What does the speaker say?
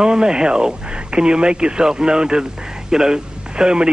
How in the hell can you make yourself known to, so many